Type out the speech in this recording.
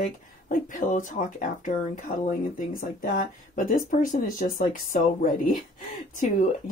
Like pillow talk after and cuddling and things like that. But this person is just like so ready to,